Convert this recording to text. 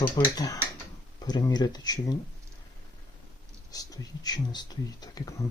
Робити, переміряти, чи він стоїть, чи не стоїть, так як нам.